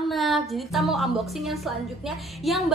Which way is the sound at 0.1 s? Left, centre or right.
Centre.